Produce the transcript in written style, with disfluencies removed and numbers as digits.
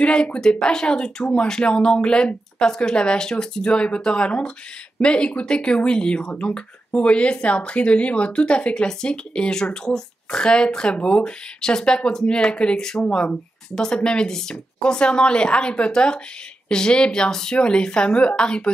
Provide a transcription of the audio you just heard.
Celui-là, il coûtait pas cher du tout. Moi, je l'ai en anglais parce que je l'avais acheté au studio Harry Potter à Londres, mais il coûtait que 8 livres. Donc, vous voyez, c'est un prix de livre tout à fait classique et je le trouve très très beau. J'espère continuer la collection dans cette même édition. Concernant les Harry Potter, j'ai bien sûr les fameux Harry Potter.